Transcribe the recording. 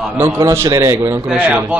Non conosce le regole, non conosce le regole.